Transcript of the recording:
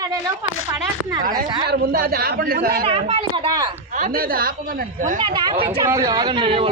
లోపు వాళ్ళు పడేస్తున్నారు కదా సార్. ముందు అది ఆపండి ముందు అది ఆపాలి కదా. ముందు అది ఆపమనండి సార్. ముందు అది ఆపించి ఆగండి.